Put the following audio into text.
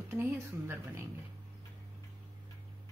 उतने ही सुंदर बनेंगे।